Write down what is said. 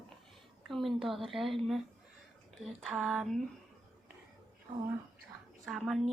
เครื่องบินต่อเสร็จแล้วเห็นไหม เหลือฐาน สองสามสามอันนี้